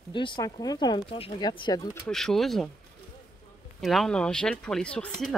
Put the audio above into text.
2,50. En même temps, je regarde s'il y a d'autres choses. Et là, on a un gel pour les sourcils.